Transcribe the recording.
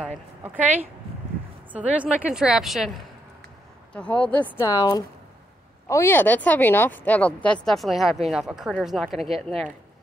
Okay, so there's my contraption to hold this down. Oh yeah, that's heavy enough. That's definitely heavy enough. A critter's not going to get in there.